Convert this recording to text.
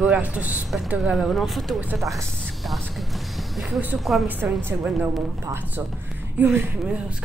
L'altro sospetto che avevo, non ho fatto questa task perché questo qua mi stava inseguendo come un pazzo. Io mi sono